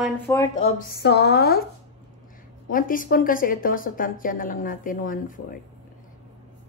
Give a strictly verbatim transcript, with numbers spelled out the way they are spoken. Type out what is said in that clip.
One fourth of salt. One teaspoon kasi ito, so tansya na lang natin one fourth.